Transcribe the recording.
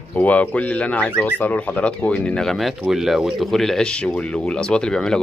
هو كل اللي أنا عايز أوصله لحضراتكم ان النغمات والدخول العش والاصوات اللي بيعملها.